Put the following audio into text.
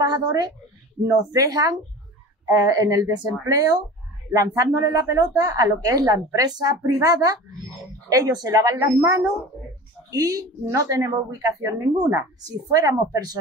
Trabajadores nos dejan en el desempleo, lanzándole la pelota a lo que es la empresa privada. Ellos se lavan las manos y no tenemos ubicación ninguna. Si fuéramos personas.